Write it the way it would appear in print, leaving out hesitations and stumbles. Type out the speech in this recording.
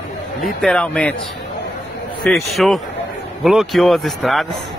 Literalmente fechou, bloqueou as estradas.